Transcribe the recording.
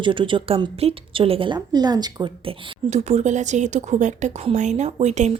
পুজো টুজো কমপ্লিট, চলে গেলাম লাঞ্চ করতে। দুপুরবেলা যেহেতু খুব একটা ঘুমাই না, ওই টাইম।